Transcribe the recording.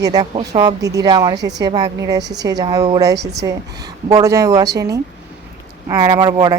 যে দেখো সব দিদিরা আমার এসেছে, ভাগ্নিরা এসেছে, জামাইবাবুরা এসেছে, বড় জামাইবাবু আসেনি, আর আমার বর।